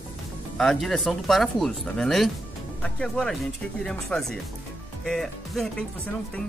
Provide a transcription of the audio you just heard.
A direção do parafuso, tá vendo aí? Aqui agora, gente, o que que iremos fazer? De repente você não tem